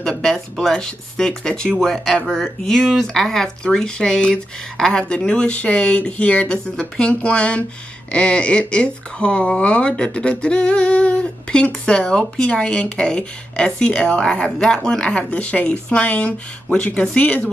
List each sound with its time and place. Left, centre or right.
0.2 s speech: centre